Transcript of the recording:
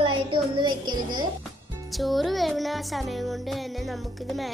ആയിട്ട് ഒന്നും വെക്കരുത്. ചോറ് വേവണ ആ സമയം കൊണ്ട് തന്നെ നമുക്കിത്.